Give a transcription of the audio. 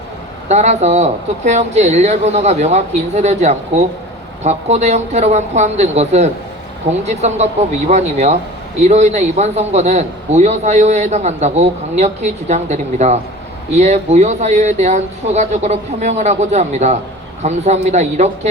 따라서 투표용지의 일렬번호가 명확히 인쇄되지 않고 바코드 형태로만 포함된 것은 공직선거법 위반이며 이로 인해 이번 선거는 무효사유에 해당한다고 강력히 주장드립니다. 이에 무효사유에 대한 추가적으로 표명을 하고자 합니다. 감사합니다. 이렇게.